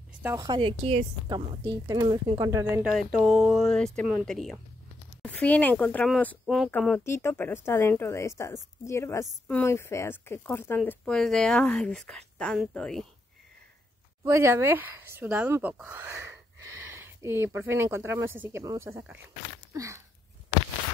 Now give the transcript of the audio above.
Esta hoja de aquí es camote. Tenemos que encontrar dentro de todo este monterío. Por fin encontramos un camotito, pero está dentro de estas hierbas muy feas que cortan después de buscar tanto y después de haber sudado un poco. Y por fin encontramos, así que vamos a sacarlo.